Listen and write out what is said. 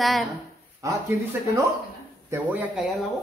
Ah, ¿quién dice que no? Te voy a callar la boca.